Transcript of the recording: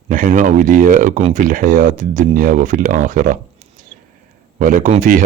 നഹ്നു ഔലിയാഉക്കും ഫിൽ ഹയാത്തി ദുനിയാ വഫിൽ ആഖിറ വലക്കും.